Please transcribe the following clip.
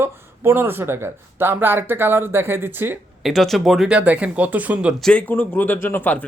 1500 টাকার। তো আমরা আরেকটা কালার দেখাই দিচ্ছি। এটা হচ্ছে বডিটা, দেখেন কত সুন্দর, যে কোনো গ্রোথের জন্য পারফেক্ট।